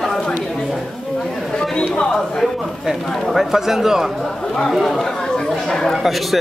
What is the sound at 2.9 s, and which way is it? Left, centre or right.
Speech, centre.